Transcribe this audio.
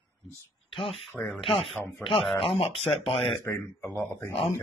Tough. Clearly, tough, conflict tough. There. I'm upset by it. There's been a lot of people.